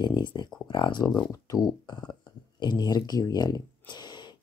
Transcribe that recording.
Iz nekog razloga u tu energiju, jeli.